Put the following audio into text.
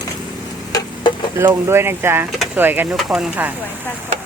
ลงด้วยนะจ๊ะ สวยกันทุกคนค่ะ สวยค่ะสวย